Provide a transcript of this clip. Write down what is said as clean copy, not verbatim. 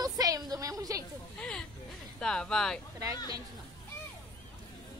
Não sei, do mesmo jeito. Tá, vai. Praia Grande não.